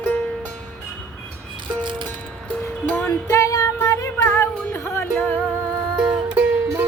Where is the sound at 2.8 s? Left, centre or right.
Left.